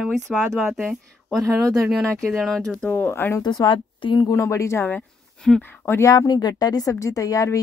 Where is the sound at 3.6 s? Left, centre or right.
Left.